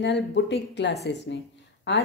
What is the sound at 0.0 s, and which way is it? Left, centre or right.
Speech, left.